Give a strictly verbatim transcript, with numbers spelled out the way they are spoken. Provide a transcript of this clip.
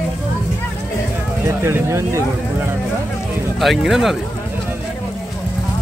തെളിഞ്ഞുണ്ട്, കുഴപ്പമില്ല. ഇങ്ങനെ മതി.